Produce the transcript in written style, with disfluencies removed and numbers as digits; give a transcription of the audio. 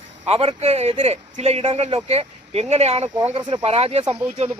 അവർക്ക് എതിരെ ചില ഇടങ്ങളിലൊക്കെ എങ്ങനെയാണ് കോൺഗ്രസിന് പരാജയം സംഭവിച്ചതെന്ന്.